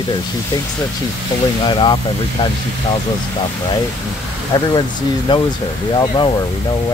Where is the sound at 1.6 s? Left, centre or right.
Centre.